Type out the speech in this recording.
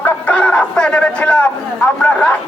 আমরা কারা রাস্তায় নেমেছিলাম? আমরা।